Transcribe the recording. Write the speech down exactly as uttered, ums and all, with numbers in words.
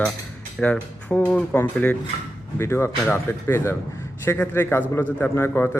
এটার full complete video আপনারা update পেয়ে যাবেন। সেক্ষেত্রে এই কাজগুলো যদি আপনারা করাতে